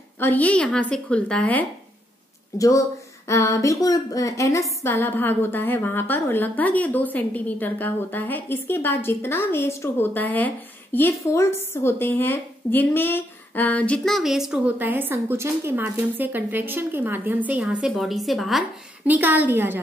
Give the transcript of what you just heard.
और ये यहाँ से खुलता है जो बिल्कुल एनस वाला भाग होता है वहां पर, और लगभग ये 2 सेंटीमीटर का होता है। इसके बाद जितना वेस्ट होता है, ये फोल्ड्स होते हैं जिनमें जितना वेस्ट होता है संकुचन के माध्यम से, कंट्रैक्शन के माध्यम से यहाँ से बॉडी से बाहर निकाल दिया जाता है।